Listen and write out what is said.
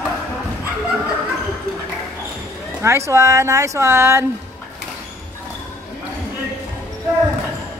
Nice one, nice one.